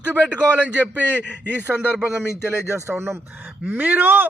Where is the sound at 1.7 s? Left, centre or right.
Centre.